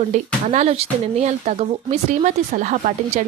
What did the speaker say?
అనాలోచిత నిర్ణయాలు తగవు. మీ శ్రీమతి సలహా పాటించండి.